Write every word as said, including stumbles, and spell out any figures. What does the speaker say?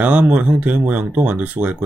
다양한 형태의 모양도 만들 수가 있고요.